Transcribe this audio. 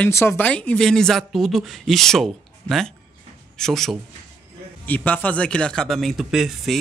A gente só vai envernizar tudo e show, né? Show, show. E pra fazer aquele acabamento perfeito,